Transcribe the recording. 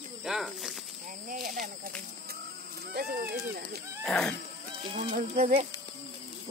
ஏன்? என்ன கேட்டா எனக்கு அது. பேசுங்க பேசுங்க. இப்போ.